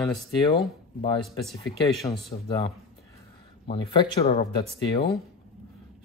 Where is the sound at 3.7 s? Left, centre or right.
Centre.